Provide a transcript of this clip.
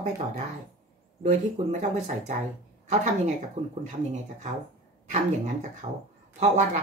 ไปต่อได้ โดยที่คุณไม่ต้องไปใส่ใจ เขาทำยังไงกับคุณ คุณทำยังไงกับเขาทำอย่างนั้นกับเขา เพราะว่ารัก